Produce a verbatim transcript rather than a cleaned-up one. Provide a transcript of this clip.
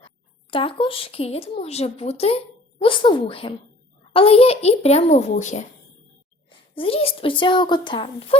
Також кіт може бути висловухим, але є і прямовухі. Зріст у цього кота.